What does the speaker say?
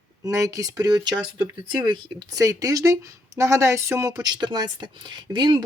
На якийсь період часу, тобто цей тиждень, нагадаю, з 7 по 14, він.